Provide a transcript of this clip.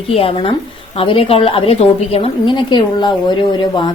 ആവണം, അവരെ തോൽപ്പിക്കണം, ഇങ്ങനെയൊക്കെയുള്ള ഓരോരോ.